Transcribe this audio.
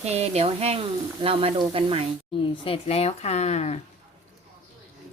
เค เดี๋ยวแห้งเรามาดูกันใหม่เสร็จแล้วค่ะ